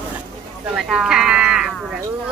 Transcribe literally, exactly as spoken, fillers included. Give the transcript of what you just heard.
สวัสดีค่ะ